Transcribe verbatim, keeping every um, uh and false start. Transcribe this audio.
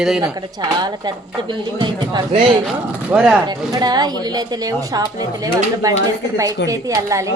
అక్కడ చాలా పెద్ద బిల్డింగ్ అయితే కడుతున్నారు. ఎక్కడ ఇల్లులు అయితే లేవు, షాపులు అయితే లేవు. అందరూ బండి వేసుకుని బయటకి అయితే వెళ్ళాలి.